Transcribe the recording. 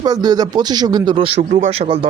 5/2025 কিন্তু রোজ শুক্রবার সকাল।